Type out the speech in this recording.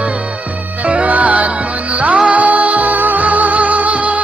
Chatuan hun lo.